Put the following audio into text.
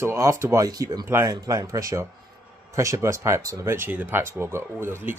So after a while, you keep applying pressure, pressure burst pipes, and eventually the pipes will go, all those leaks.